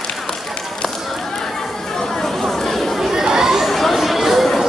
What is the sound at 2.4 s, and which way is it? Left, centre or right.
Chatter, centre.